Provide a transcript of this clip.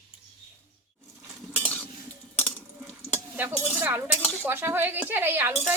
দেখো বন্ধুরা, আলুটা কিন্তু কষা হয়ে গেছে। আর এই আলুটা